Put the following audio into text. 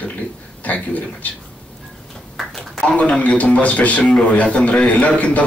ಇರಲಿ. Thank you very much. Song ನನಗೆ ತುಂಬಾ ಸ್ಪೆಷಲ್, ಯಾಕಂದ್ರೆ ಎಲ್ಲರಿಗಿಂತ.